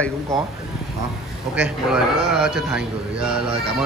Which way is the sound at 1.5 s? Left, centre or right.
Centre.